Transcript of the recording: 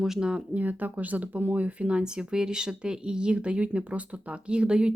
Можна також за допомогою фінансів вирішити, і їх дають не просто так. Їх дають.